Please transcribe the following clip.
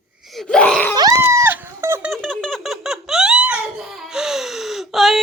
Ay.